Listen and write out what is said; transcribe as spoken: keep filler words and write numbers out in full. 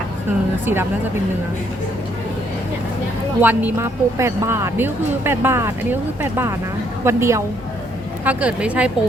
เออสีดำน่าจะเป็นเนื้อ วันนี้มาโปรแปดบาท นี่ก็คือ แปด บาท อันนี้ก็คือ แปด บาทนะ วันเดียว ถ้าเกิดไม่ใช่โปร